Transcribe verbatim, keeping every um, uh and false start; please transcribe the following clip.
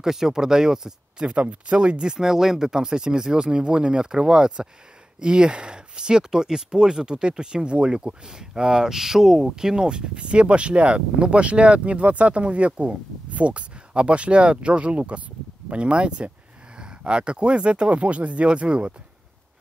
Всего продается, там целые Диснейленды там с этими «Звездными войнами» открываются. И все, кто использует вот эту символику, шоу, кино, все башляют. Но башляют не двадцатому веку Фокс, а башляют Джорджу Лукасу. Понимаете? А какой из этого можно сделать вывод?